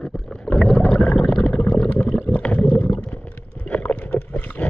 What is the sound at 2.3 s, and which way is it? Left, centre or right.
Stomach rumble, left.